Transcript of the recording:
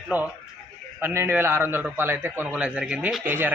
లో 12,600 రూపాయలు అయితే కొనుగోలు జరిగింది తేజ.